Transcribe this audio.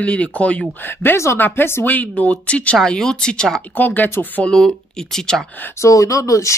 Really they call you based on a person wey you know teacher, your teacher, you can't get to follow a teacher. So you don't know.